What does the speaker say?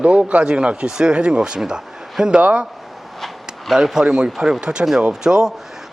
까지나 기스 해진 거 없습니다. 휀다 날파리 모기 파리부 터치한 적 없죠.